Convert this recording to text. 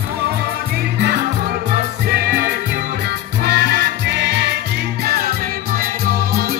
Bonita por vos, señora, guarateñita me muero.